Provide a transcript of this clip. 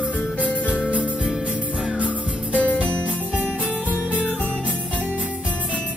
(no speech)